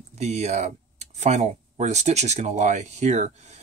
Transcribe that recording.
The final, where the stitch is going to lie here.